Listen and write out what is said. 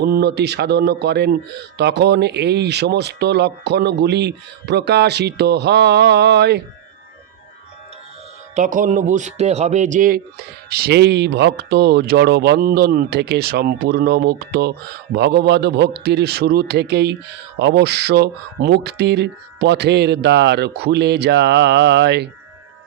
উন্নতি সাধন করেন, তখন এই সমস্ত লক্ষণগুলি প্রকাশিত হয়। তখন বুঝতে হবে যে সেই ভক্ত জড়বন্ধন থেকে সম্পূর্ণ মুক্ত। ভগবত ভক্তির শুরু থেকেই অবশ্য মুক্তির পথের দ্বার খুলে যায়।